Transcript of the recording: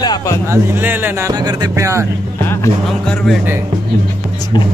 आपण. आज इल्ले इल्ले नाना करते प्यार, हम कर बैठे.